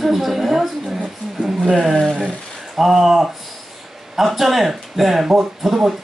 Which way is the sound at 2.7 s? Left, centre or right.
Centre.